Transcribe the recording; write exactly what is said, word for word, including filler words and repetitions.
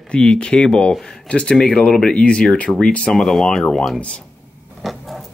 The cable just to make it a little bit easier to reach some of the longer ones.